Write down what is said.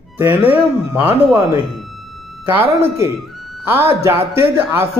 તેને માનવા નહીં, કારણ કે આ જાતે જ આસુરી.